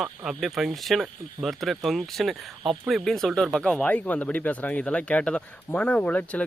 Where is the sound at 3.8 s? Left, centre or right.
Left.